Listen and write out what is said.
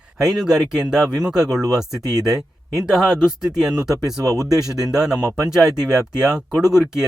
ಹೈನುಗಾರಿಕೆಯಿಂದ ವಿಮುಖಗೊಳ್ಳುವ ಸ್ಥಿತಿ ಇದೆ. ಇಂತಹ ದುಸ್ಥಿತಿಯನ್ನು ತಪ್ಪಿಸುವ ಉದ್ದೇಶದಿಂದ ನಮ್ಮ ಪಂಚಾಯಿತಿ ವ್ಯಾಪ್ತಿಯ ಕೊಡಗುರ್ಕಿಯಲ್ಲಿ.